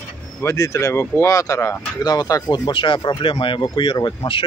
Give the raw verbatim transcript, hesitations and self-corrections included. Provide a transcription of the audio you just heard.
Водителя эвакуатора, когда вот так вот большая проблема эвакуировать машину.